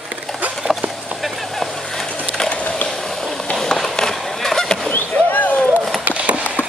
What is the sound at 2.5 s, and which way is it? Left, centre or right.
Skateboard, left.